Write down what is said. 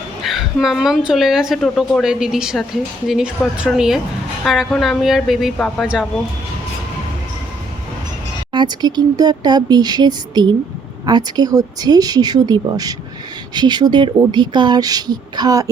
মাম্মাম চলে গেছে টোটো করে দিদির সাথে জিনিসপত্র নিয়ে, আর এখন আমি আর বেবি পাপা যাব। আজকে কিন্তু একটা বিশেষ দিন। আজকে হচ্ছে শিশু দিবস। শিশুদের অধিকার, শিক্ষা।